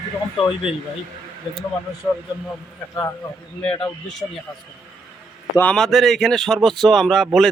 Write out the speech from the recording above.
এরকম তো হইবেই ভাই, যে কোনো মানুষের জন্য একটা উদ্দেশ্য নিয়ে কাজ করে। তো আমাদের এইখানে সর্বোচ্চ আমরা বলে।